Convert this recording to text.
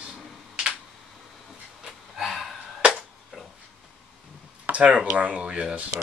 Terrible angle, yeah, sorry.